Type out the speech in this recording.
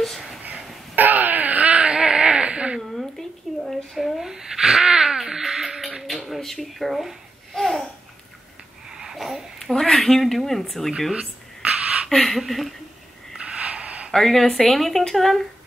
Thank you, Asha. My sweet girl. What are you doing, silly goose? Are you going to say anything to them?